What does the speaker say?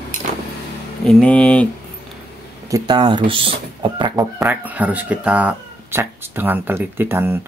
Ini kita harus oprek-oprek, harus kita cek dengan teliti dan